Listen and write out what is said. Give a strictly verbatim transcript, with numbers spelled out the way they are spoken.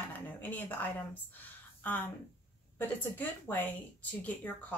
Not know any of the items, um, but it's a good way to get your cost.